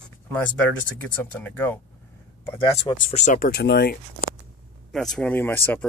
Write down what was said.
Sometimes it's better just to get something to go. But that's what's for supper tonight. That's going to be my supper.